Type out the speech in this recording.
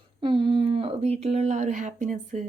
വീട്ടിലുള്ള ആ ഒരു ഹാപ്പിനെസ്.